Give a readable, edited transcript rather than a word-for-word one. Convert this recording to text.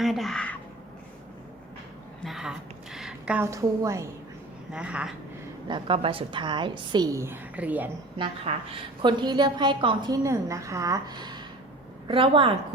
5 ดาบ นะคะ9ถ้วย นะคะ แล้วก็ใบสุดท้าย 4 เหรียญนะคะ คนที่เลือกไพ่กองที่ 1 นะคะ ระหว่าง